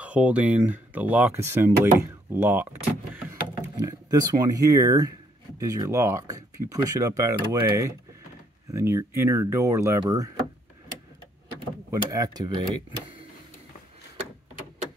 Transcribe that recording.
Holding the lock assembly locked. And this one here is your lock. If you push it up out of the way, and then your inner door lever would activate.